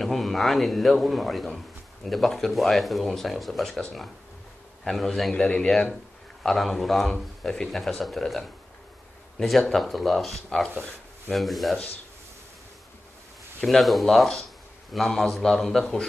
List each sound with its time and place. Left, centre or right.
0.0 s speech: centre
4.8 s speech: centre
5.3 s speech: centre
13.7 s speech: centre